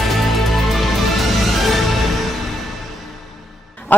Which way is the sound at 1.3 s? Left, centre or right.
Centre.